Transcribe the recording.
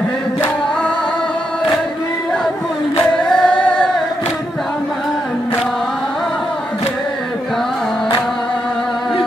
जाएगी अब ये भी तमन्ना बेकार।